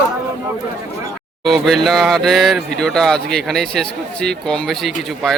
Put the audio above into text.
তো বেলডাঙ্গা হাটের ভিডিওটা আজকে এখানেই শেষ করছি। কম বেশি কিছু পায়রা।